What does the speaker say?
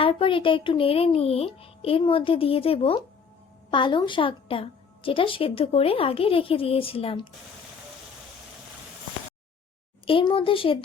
তারপর এটা একটু নেড়ে নিয়ে এর মধ্যে দিয়ে দেব পালং শাকটা, যেটা সেদ্ধ করে আগে রেখে দিয়েছিলাম। এর মধ্যে সেদ্ধ।